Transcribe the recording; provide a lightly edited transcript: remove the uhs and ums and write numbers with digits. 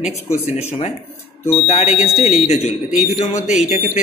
Next কোশ্চেনের সময়, তো তার এগেনস্টে এলইডিটা জ্বলবে। তো এই দুটোর মধ্যে এইটাকে প্রেস।